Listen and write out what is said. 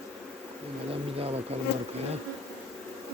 Koymadan bir daha bakalım arkaya.